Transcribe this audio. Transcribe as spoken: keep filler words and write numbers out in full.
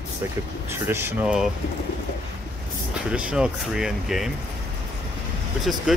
It's like a traditional, traditional Korean game, which is good.